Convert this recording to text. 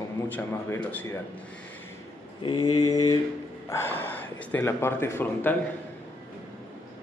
Con mucha más velocidad. Esta es la parte frontal.